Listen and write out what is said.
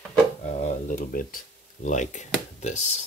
A little bit like this.